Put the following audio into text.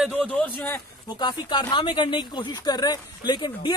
दो दोस्त जो हैं वो काफी कारनामे करने की कोशिश कर रहे हैं, लेकिन।